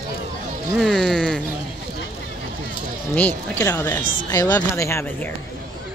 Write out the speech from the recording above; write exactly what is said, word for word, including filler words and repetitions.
Mmm. Neat. Look at all this. I love how they have it here.